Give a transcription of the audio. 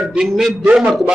दिन में 2 मरतबा।